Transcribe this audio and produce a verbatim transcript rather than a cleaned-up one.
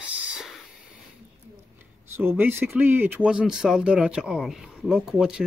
So basically it wasn't soldered at all. Look what